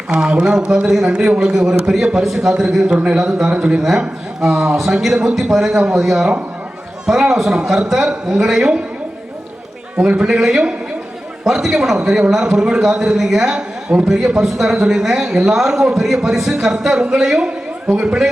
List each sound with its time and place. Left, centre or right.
0.1 s a man's voice: centre
3.5 s speech: centre
3.8 s a man's voice: centre
10.0 s speech: right
10.2 s a man's voice: centre
17.9 s speech: centre